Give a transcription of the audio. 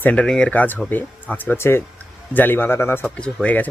সেন্টারিংয়ের কাজ হবে। আজকে হচ্ছে জালি বাঁধা টাঁধা সব কিছু হয়ে গেছে।